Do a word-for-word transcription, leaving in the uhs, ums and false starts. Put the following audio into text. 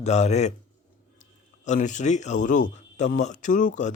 ಅನುಶ್ರೀ ಅವರು ತಮ್ಮ ಚುರುಕಾದ.